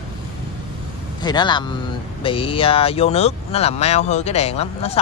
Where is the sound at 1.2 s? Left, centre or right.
Centre.